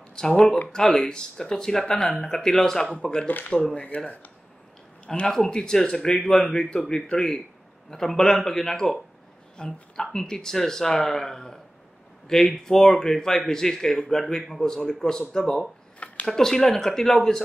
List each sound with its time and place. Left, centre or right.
0.2 s speech: centre
3.3 s speech: left
3.5 s speech: centre
5.2 s speech: centre
9.6 s speech: left
10.1 s speech: centre